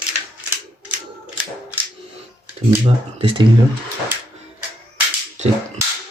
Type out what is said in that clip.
Ito ba? Testing ko. Check.